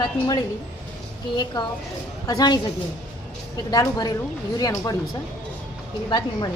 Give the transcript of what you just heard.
બાતમી મળેલી કે એક અજાણી જગ્યાએ એક ડાલું ભરેલું યુરિયાનું પડ્યું છે, એવી બાતમી મળેલી.